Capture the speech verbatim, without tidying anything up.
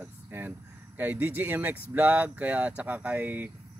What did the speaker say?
And kay D J M X Vlog, kaya tsaka kay